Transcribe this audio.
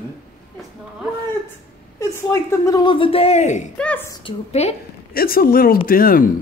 It's not. What? It's like the middle of the day. That's stupid. It's a little dim.